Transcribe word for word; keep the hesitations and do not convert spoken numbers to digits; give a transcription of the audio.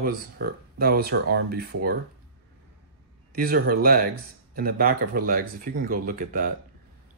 Was her, that was her arm before. These are her legs, in the back of her legs, if you can go look at that.